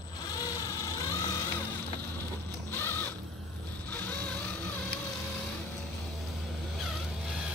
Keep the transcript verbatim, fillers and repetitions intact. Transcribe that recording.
(no speech)